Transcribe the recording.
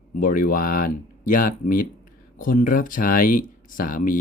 บริวาร ญาติมิตร คนรับใช้ สามี